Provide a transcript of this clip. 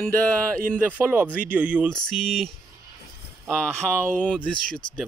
And in the follow-up video, you will see how these shoots develop.